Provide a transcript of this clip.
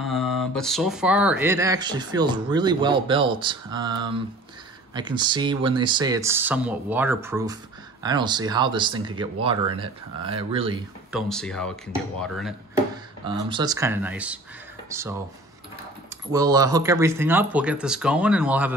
But so far, it actually feels really well built. I can see when they say it's somewhat waterproof, I don't see how this thing could get water in it. I really don't see how it can get water in it. So that's kind of nice. So we'll hook everything up, we'll get this going, and we'll have a